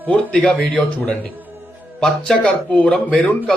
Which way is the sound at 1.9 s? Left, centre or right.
Centre.